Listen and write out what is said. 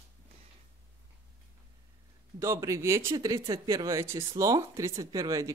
Добрый вечер, 31 число, 31.